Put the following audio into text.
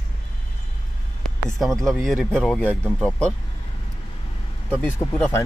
इसका मतलब ये रिपेयर हो गया एकदम प्रॉपर। तभी इसको पूरा फाइनल।